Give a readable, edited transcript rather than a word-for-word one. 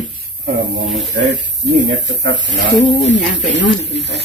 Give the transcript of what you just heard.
เออมองได้นี่เน็ตคักๆนะ พูนย่างไปนอนขึ้นไป